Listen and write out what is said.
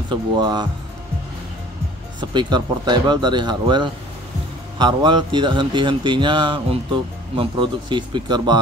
Sebuah speaker portable dari Hartwell. Hartwell tidak henti-hentinya untuk memproduksi speaker baru.